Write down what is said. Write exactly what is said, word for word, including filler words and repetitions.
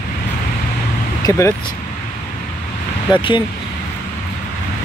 كبرت، لكن.